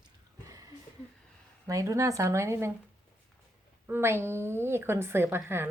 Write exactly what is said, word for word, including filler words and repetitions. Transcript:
ไหนดูหน้าสาวน้อยนิดนึง ไม่ คนเสิร์ฟอาหาร